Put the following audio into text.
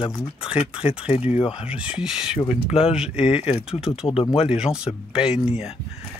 Avoue, très très très dur. Je suis sur une plage et tout autour de moi, les gens se baignent.